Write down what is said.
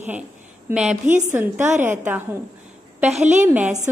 हैं, मैं भी सुनता रहता हूँ। पहले मैं।